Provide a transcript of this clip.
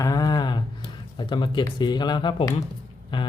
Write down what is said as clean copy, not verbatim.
เราจะมาเก็บสีกันแล้วครับผม